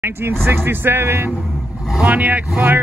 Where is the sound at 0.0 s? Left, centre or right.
Right.